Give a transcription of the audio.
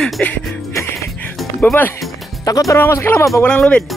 Baba, takot pa naman ako sa kalabaw pag walang lubid.